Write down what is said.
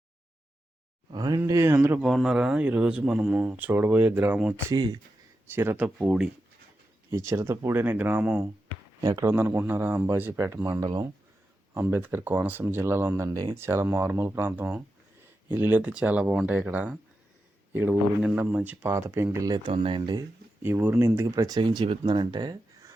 అండి అందరూ బాగున్నారా? ఈరోజు మనము చూడబోయే గ్రామం వచ్చి చిరతపూడి. ఈ చిరతపూడి అనే గ్రామం ఎక్కడ ఉందనుకుంటున్నారా? అంబాజీపేట మండలం, అంబేద్కర్ కోనసీమ జిల్లాలో ఉందండి. చాలా మారుమూల ప్రాంతం. ఇల్లులు అయితే చాలా బాగుంటాయి ఇక్కడ. ఇక్కడ ఊరి నిండా మంచి పాత పెంకుటిల్లు అయితే ఉన్నాయండి. ఈ ఊరిని ఎందుకు ప్రత్యేకించి చూపిస్తున్నానంటే,